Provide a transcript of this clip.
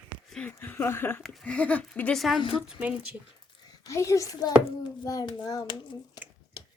Bir de sen tut, beni çek. Hayır, slime'ımı vermem.